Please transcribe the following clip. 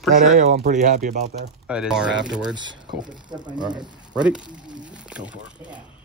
That AO I'm pretty happy about there. That is afterwards. Cool. All right. Ready? Go for it.